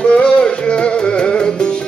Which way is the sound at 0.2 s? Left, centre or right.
Left.